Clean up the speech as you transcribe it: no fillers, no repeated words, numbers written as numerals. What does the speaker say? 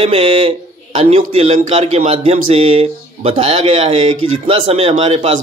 में अन्योक्ति अलंकार के माध्यम से बताया गया है कि जितना समय हमारे पास